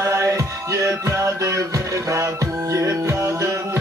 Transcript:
E prea devreme acum, e prea devreme.